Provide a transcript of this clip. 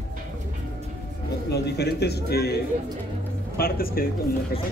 Las diferentes partes que.